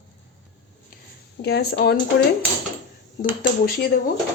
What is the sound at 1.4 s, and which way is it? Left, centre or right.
Speech, left.